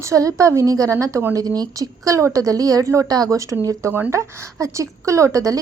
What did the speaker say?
ಸ್ವಲ್ಪ ವಿನಿಗರನ್ನು ತೊಗೊಂಡಿದ್ದೀನಿ. ಚಿಕ್ಕ ಲೋಟದಲ್ಲಿ 2 ಲೋಟ ಆಗೋಷ್ಟು ನೀರು ತೊಗೊಂಡ್ರೆ ಆ ಚಿಕ್ಕ ಲೋಟದಲ್ಲಿ.